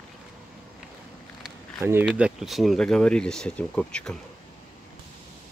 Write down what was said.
Они, видать, тут с ним договорились, с этим копчиком.